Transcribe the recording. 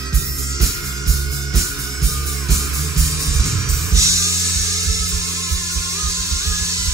(no speech)